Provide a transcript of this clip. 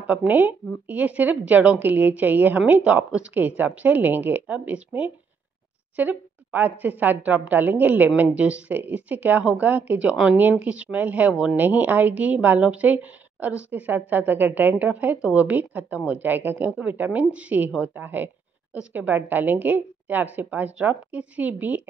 आप अपने, ये सिर्फ जड़ों के लिए चाहिए हमें, तो आप उसके हिसाब से लेंगे। अब इसमें सिर्फ 5 से 7 ड्रॉप डालेंगे लेमन जूस से। इससे क्या होगा कि जो ऑनियन की स्मेल है वो नहीं आएगी बालों से, और उसके साथ साथ अगर डैंड्रफ है तो वो भी ख़त्म हो जाएगा क्योंकि विटामिन सी होता है। उसके बाद डालेंगे 4 से 5 ड्रॉप किसी भी